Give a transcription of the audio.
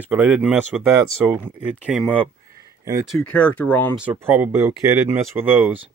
But I didn't mess with that, so it came up. And the two character ROMs are probably okay. I didn't mess with those.